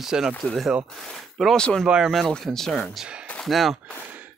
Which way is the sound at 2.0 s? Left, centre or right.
Centre.